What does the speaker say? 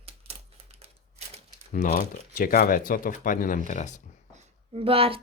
No, to ciekawe, co to wpadnie nam teraz. Bart.